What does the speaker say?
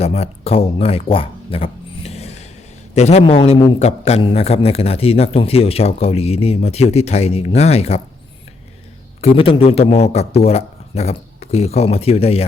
สามารถเข้าง่ายกว่านะครับ แต่ถ้ามองในมุมกลับกันนะครับ ในขณะที่นักท่องเที่ยวชาวเกาหลีนี่มาเที่ยวที่ไทยนี่ง่ายครับ คือไม่ต้องโดนตมกักตัวละนะครับ คือเข้ามาเที่ยวได้อย่าง